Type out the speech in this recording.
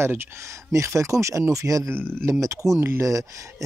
ما يخفالكمش أنه في هذا لما تكون.